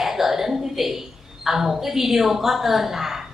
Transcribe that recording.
Gửi đến quý vị một cái video có tên là.